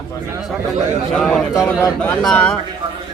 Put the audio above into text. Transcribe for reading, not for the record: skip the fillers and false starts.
అన్న.